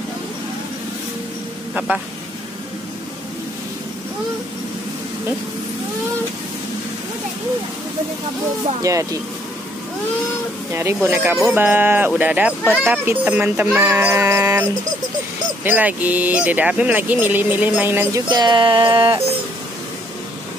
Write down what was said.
Apa? Jadi nyari boneka boba udah dapet, tapi teman-teman ini lagi Dede Abim lagi milih-milih mainan juga.